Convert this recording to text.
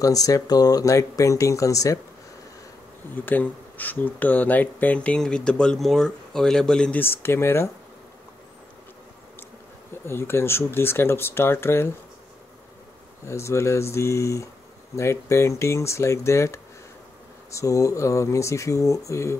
Concept or night painting concept. You can shoot night painting with the bulb mode available in this camera. You can shoot this kind of star trail as well as the night paintings like that. So means if you